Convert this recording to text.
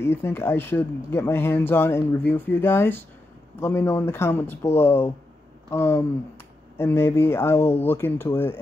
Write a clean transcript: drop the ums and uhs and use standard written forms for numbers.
You think I should get my hands on and review for you guys? Let me know in the comments below. And maybe I will look into it.